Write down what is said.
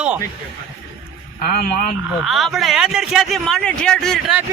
આમ આમ. આપણે હેદરખિયાથી માંડી ઠેઠ સુધી ટ્રાફિક.